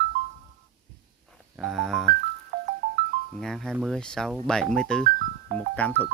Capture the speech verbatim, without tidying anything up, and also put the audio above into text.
À, ngang hai mươi, sâu bảy mươi tư, một trăm thổ.